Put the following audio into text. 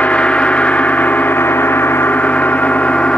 (no speech)